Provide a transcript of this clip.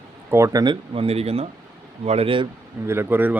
കോട്ടണിൽ വന്നിരിക്കുന്ന വളരെ വിലക്കുറവിൽ.